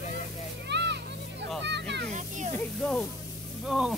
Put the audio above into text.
Oh, sige, go. Go.